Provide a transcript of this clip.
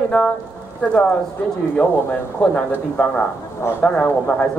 以呢，这个选举有我们困难的地方啦，哦，当然我们还是。